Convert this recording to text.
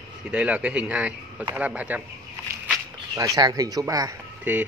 Thì đây là cái hình 2 có giá là 300. Và sang hình số 3 thì.